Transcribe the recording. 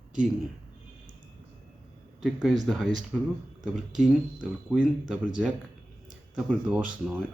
King. Tekka is the highest value, তারপর king, তারপর queen, তারপর জ্যাক, তারপর 10, 9,